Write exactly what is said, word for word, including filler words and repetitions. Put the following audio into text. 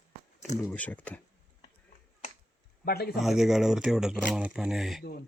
तुम्ही बघू शकता, आज गाडावर तेवढ्याच प्रमाणात पाणी आहे.